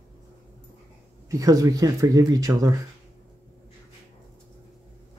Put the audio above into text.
Because we can't forgive each other.